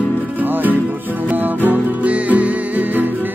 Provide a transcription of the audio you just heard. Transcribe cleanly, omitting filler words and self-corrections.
হায় গো সোনা বন্দে।